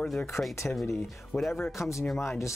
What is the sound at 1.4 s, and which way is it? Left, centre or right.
Speech, centre.